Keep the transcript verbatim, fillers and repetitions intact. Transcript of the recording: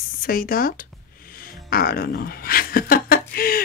Say that? I don't know.